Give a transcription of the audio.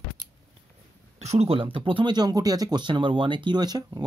তো শুরু করলাম। তো প্রথমে যে অঙ্কটি আছে, কোশ্চেন নাম্বার 1-এ কী রয়েছে?